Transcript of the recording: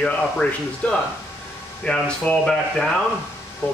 Operation is done. The atoms fall back down, pull